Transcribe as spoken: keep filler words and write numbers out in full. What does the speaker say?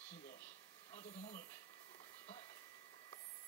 進藤、あと頼む。はい。